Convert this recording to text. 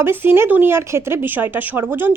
তবে সিনে দুনিয়ার ক্ষেত্রে বিষয়টা সর্বজন।